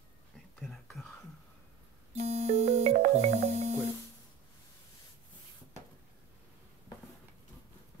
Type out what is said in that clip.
Esta es la caja. Es como cuero.